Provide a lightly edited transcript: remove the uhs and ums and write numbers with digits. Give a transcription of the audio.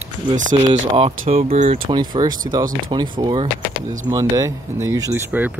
This is October 21st, 2024. It is Monday, and they usually spray